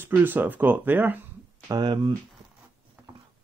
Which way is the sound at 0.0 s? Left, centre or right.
Right.